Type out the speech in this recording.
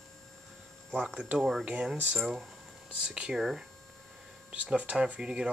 Lock the door again so it's secure. Just enough time for you to get